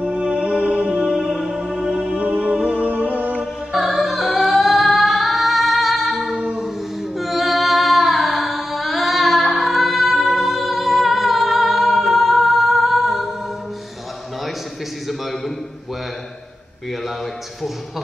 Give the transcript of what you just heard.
Nice if this is a moment where we allow it to fall apart.